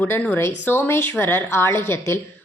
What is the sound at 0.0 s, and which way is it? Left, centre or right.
A woman's voice, left.